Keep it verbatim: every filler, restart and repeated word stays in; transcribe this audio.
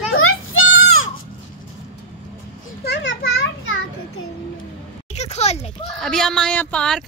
अभी हम आए हैं पार्क।